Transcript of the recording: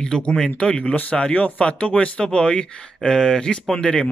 documento, il glossario. Fatto questo, poi risponderemo.